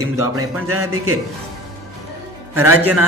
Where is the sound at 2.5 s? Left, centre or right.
Centre.